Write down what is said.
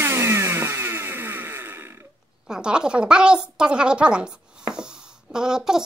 Well, directly from the batteries, doesn't have any problems. But I'm pretty